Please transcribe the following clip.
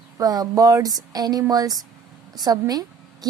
Birds, animals सब में।